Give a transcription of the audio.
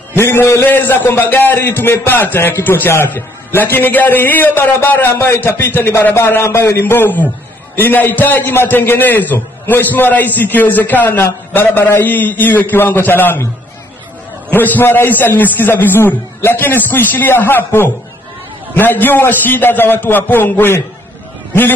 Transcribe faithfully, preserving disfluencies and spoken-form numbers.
Nilimweleza kwamba gari tumepata ya kituo cha afya, lakini gari hiyo barabara ambayo itapita ni barabara ambayo ni mbovu, inahitaji matengenezo. Mheshimiwa Rais, ikiwezekana barabara hii iwe kiwango cha lami. Mheshimiwa Rais alinisikiza vizuri, lakini sikuishilia hapo. Najua shida za watu wa Pongwe. Nili